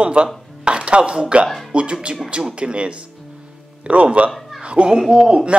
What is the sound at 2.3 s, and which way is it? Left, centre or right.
Speech, right.